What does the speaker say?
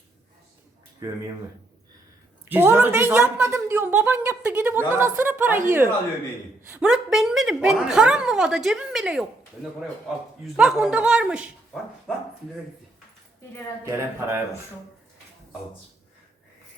Gömeyim mi? Oğlum ben yapmadım diyorum. Baban yaptı, gidip ondan alsana parayı. Annemden alıyor yemeğini. Murat ben mi? Benim Bana ne? param mı var da cebim bile yok. Bende para yok. Al 100 lira param Bak onda var. varmış. Var. Bak 1 lira gitti. 1 lira. Gelen paraya bak. Al.